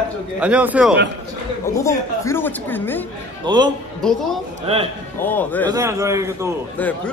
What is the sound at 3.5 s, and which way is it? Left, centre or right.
Speech, centre.